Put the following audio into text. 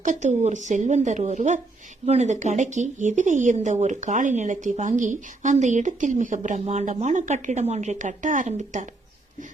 பக்கத்து ஊர் செல்வந்தர் ஒருவர் இவனது கடைக்கு எதிரே இருந்த ஒரு காலி நிலத்தை வாங்கி அந்த இடத்தில் மிக பிரம்மாண்டமான கட்டிடம் ஒன்றை கட்ட ஆரம்பித்தார்.